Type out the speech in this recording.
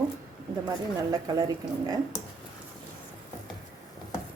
இந்த மாதிரி நல்லா கலரிக்கணுங்க.